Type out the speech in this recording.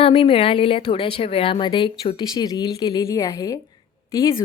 आम्ही मिळालेल्या थोड्याशा वेळामध्ये एक छोटीशी रील केलेली आहे, तीही.